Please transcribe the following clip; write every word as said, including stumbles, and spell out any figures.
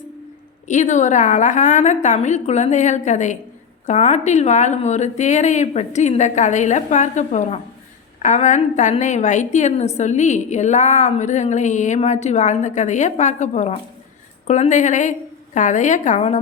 இது ஒரு அழகான தமிழ் குழந்தைகள் கதை. காட்டில் வாழும் ஒரு தேரையை பற்றி இந்த கதையில் பார்க்க போகிறோம். அவன் தன்னை வைத்தியர்னு சொல்லி எல்லா மிருகங்களையும் ஏமாற்றி வாழ்ந்த கதையை பார்க்க போகிறோம். குழந்தைகளே, கதையை கவனம்.